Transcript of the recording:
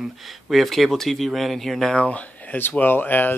We have cable TV ran in here now, as well as